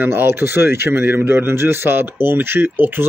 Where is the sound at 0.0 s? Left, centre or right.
Right.